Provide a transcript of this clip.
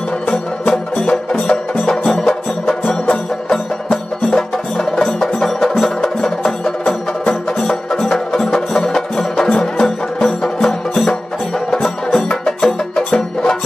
(no speech)